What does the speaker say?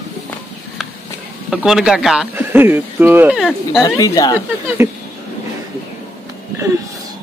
कौन काका? तू भतीजा।